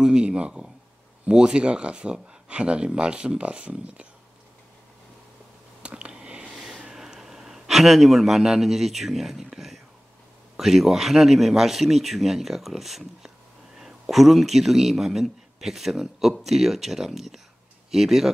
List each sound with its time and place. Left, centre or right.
0.0 s speech: centre
5.8 s a sound: centre
6.8 s a man's voice: centre